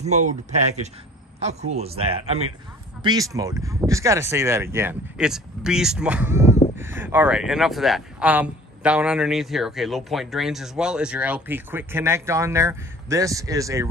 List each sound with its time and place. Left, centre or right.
0.0 s speech: right